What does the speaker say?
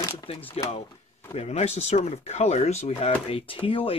Things go. We have a nice assortment of colors. We have a teal, a